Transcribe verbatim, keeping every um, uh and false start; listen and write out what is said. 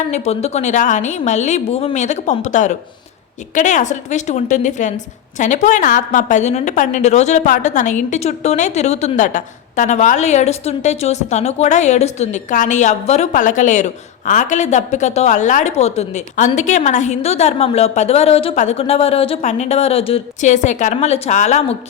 పొందుకొనిరా అని మళ్ళీ భూమి మీదకు పంపుతారు. ఇక్కడే అసలు ట్విస్ట్ ఉంటుంది ఫ్రెండ్స్. చనిపోయిన ఆత్మ పది నుండి పన్నెండు రోజుల పాటు తన ఇంటి చుట్టూనే తిరుగుతుందట. తన వాళ్ళు ఏడుస్తుంటే చూసి తను కూడా ఏడుస్తుంది. కానీ ఎవ్వరూ పలకలేరు. ఆకలి దప్పికతో అల్లాడిపోతుంది. అందుకే మన హిందూ ధర్మంలో పదవ రోజు, పదకొండవ రోజు, పన్నెండవ రోజు చేసే కర్మలు చాలా ముఖ్యం.